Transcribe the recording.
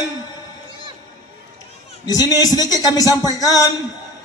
Di sini sedikit kami sampaikan.